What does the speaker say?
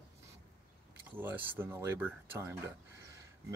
Less than the labor time to